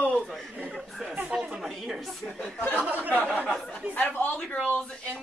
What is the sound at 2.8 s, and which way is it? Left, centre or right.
Speech, right.